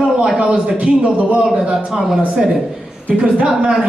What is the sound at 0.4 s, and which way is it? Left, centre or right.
Speech, right.